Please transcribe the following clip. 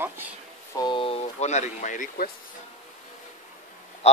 Much for honoring my request.